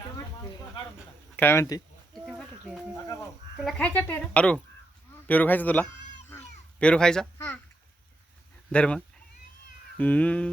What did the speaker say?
काय म्हणते? तुला खायचा पेरू? अरू, पेरू खायचा तुला? पेरू खायचा? धर मग.